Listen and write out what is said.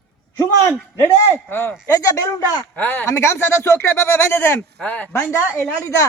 Suman, ready? হ্যাঁ। এই যে বেলুনটা, হ্যাঁ। আমি গামছাটা চোখটা বাবা বাইন্ধে দেম। হ্যাঁ। বাইন্দা এই লাড়িটা।